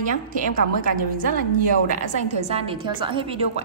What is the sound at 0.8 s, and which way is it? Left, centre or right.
A woman's voice, right.